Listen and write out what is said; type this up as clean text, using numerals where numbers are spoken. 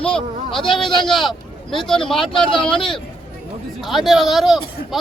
అదేవిధంగా మీతో మాట్లాడదామని ఆర్డీఓ గారు.